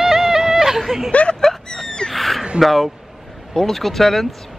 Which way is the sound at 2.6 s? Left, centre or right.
Centre.